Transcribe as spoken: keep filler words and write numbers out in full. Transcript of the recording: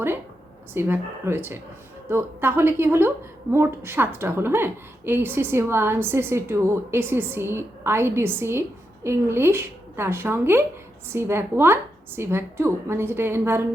করে সিভ্যাক রয়েছে। তো তাহলে কি হলো? মোট সাতটা হলো, হ্যাঁ। এই C C one, C C two, A C C, I D C, English, তার সঙ্গে সিভ্যাক ওয়ান, সিভ্যাক টু, মানে যেটা এনভায়রনমেন্ট।